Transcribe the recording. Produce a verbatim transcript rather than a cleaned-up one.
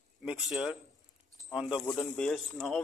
mixture on the wooden base. Now.